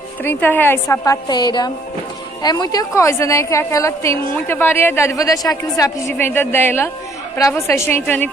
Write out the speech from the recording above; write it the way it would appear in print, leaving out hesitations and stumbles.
R$ 30 sapateira. É muita coisa, né? Que aquela tem muita variedade. Vou deixar aqui os apps de venda dela pra vocês estarem entrando em